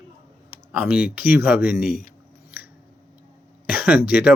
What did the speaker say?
আমি কিভাবে নিই? যেটা।